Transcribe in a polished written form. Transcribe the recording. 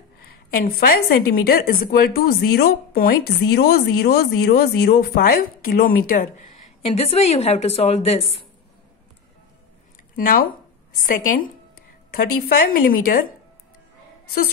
and 5 centimeter is equal to 0.00005 kilometer. In this way you have to solve this. Now second, 35 millimeter. So